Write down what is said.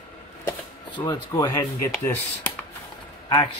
So let's go ahead and get this action.